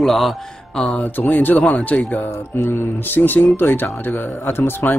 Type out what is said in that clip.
了啊。总而言之的话呢，这个星星队长啊，这个 Optimus Prime。